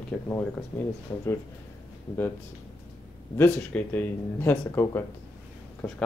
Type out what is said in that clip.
Kiek nori kas mėnesį, ten, žodžiu. Bet visiškai tai nesakau, kad kažką.